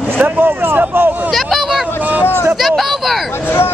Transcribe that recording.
Step over, step over. Step over. Step over.